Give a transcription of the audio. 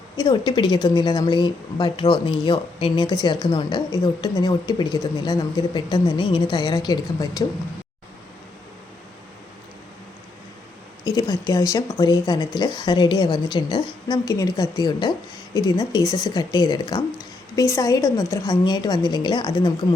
ഇത് ഒട്ടിപ്പിടിക്കത്തൊന്നുമില്ല. നമ്മൾ ഈ ബട്ടറോ നെയ്യോ എണ്ണയൊക്കെ ചേർക്കുന്നതുകൊണ്ട് ഇത് ഒട്ടും തന്നെ ഒട്ടിപ്പിടിക്കത്തൊന്നുമില്ല. നമുക്കിത് പെട്ടെന്ന് തന്നെ ഇങ്ങനെ തയ്യാറാക്കി എടുക്കാൻ പറ്റും. ഇതിപ്പോൾ അത്യാവശ്യം ഒരേ കനത്തിൽ റെഡിയായി വന്നിട്ടുണ്ട്. നമുക്കിനി ഒരു കത്തിയുണ്ട് ഇതിൽ നിന്ന് പീസസ് കട്ട് ചെയ്തെടുക്കാം. ഇപ്പോൾ ഈ സൈഡൊന്നും അത്ര ഭംഗിയായിട്ട് വന്നില്ലെങ്കിൽ അത് നമുക്ക്